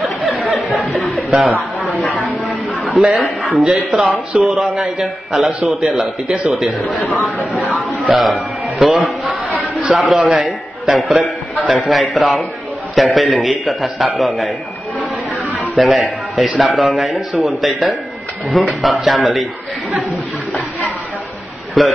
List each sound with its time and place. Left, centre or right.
0.8 s chuckle: centre
2.2 s a sound: centre
2.9 s a man's voice: centre
9.2 s a sound: right
9.8 s a man's voice: centre
15.7 s a man's voice: centre
21.8 s a man's voice: centre